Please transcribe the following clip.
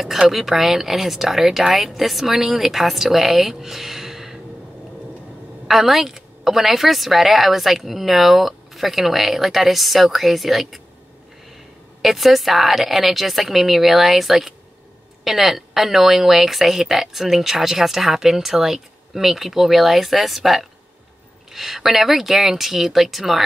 Kobe Bryant and his daughter died this morning. They passed away. I'm like, when I first read it, I was like, no freaking way. Like, that is so crazy. Like, it's so sad. And it just like made me realize, like, in an annoying way, because I hate that something tragic has to happen to like make people realize this, but we're never guaranteed like tomorrow.